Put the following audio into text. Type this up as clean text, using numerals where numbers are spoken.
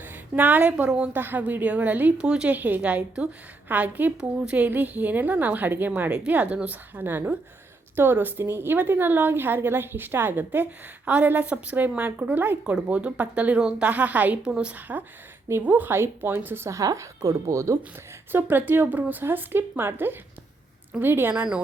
ನಾಳೆ ಬರುವಂತಹ ವಿಡಿಯೋಗಳಲ್ಲಿ ಪೂಜೆ ಹೇಗಾಯಿತು, ಹಾಗೆ ಪೂಜೆಯಲ್ಲಿ ಏನೆಲ್ಲ ನಾವು ಅಡುಗೆ ಮಾಡಿದ್ವಿ ಅದನ್ನು ಸಹ ನಾನು ತೋರಿಸ್ತೀನಿ. ಇವತ್ತಿನ ವ್ಲಾಗ್ ಯಾರಿಗೆಲ್ಲ ಇಷ್ಟ ಆಗುತ್ತೆ ಅವರೆಲ್ಲ ಸಬ್ಸ್ಕ್ರೈಬ್ ಮಾಡಿಕೊಂಡು ಲೈಕ್ ಕೊಡ್ಬೋದು. ಪಕ್ಕದಲ್ಲಿರುವಂತಹ ಹೈಪನ್ನು ಸಹ ನೀವು ಹೈಪ್ ಪಾಯಿಂಟ್ಸು ಸಹ ಕೊಡ್ಬೋದು. ಸೊ ಪ್ರತಿಯೊಬ್ಬರೂ ಸಹ ಸ್ಕಿಪ್ ಮಾಡದೆ ವಿಡಿಯೋನ ನೋಡಿ.